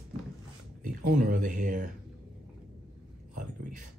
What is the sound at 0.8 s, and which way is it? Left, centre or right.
Speech, right.